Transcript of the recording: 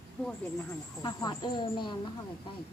คือว่าเห็นนะหัน มาฮอดเออแมนมาฮอดใกล้ๆ